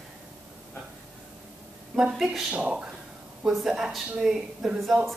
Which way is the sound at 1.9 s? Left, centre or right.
Centre.